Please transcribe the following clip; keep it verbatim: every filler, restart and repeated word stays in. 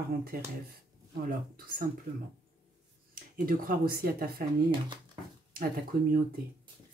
En tes rêves. Voilà, tout simplement. Et de croire aussi à ta famille, à ta communauté.